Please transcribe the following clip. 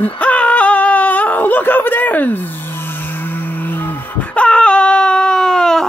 Oh, look over there! Ah!